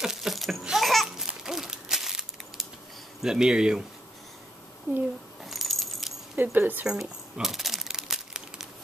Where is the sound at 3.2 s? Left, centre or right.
Centre.